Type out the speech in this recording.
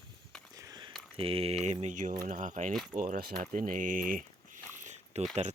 Kasi medyo nakakainip, oras natin ay 2:30.